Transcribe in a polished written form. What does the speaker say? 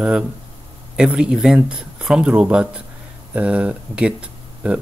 Every event from the robot get